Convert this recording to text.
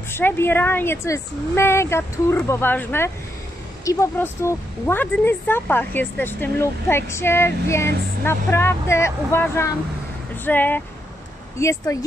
Przebieralnie, co jest mega turbo ważne. I po prostu ładny zapach jest też w tym lumpeksie, więc naprawdę uważam, że jest to